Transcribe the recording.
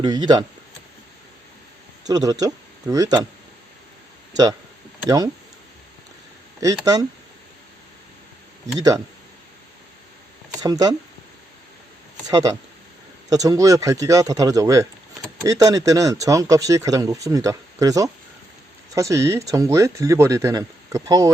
그리고 2단 줄어들었죠? 그리고 1단. 자, 0, 1단, 2단, 3단, 4단. 자, 전구의 밝기가 다 다르죠. 왜? 1단일 때는 저항값이 가장 높습니다. 그래서 사실 이 전구에 delivery 되는 그 파워.